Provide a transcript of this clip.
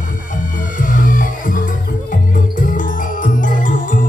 (no speech)